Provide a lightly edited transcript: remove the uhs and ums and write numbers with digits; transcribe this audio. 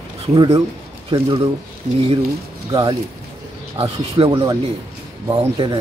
సూర్యుడు, చంద్రుడు, నీరు, గాలి, ఆ సృష్టిలో ఉన్నవన్నీ బాగుంటేనే.